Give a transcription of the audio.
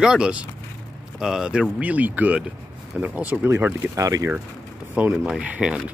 Regardless, they're really good, and they're also really hard to get out of here. The phone in my hand.